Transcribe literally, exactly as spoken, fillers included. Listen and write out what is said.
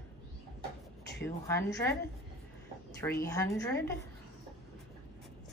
two hundred, three hundred,